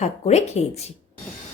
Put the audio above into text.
ভাগ করে খেয়েছি।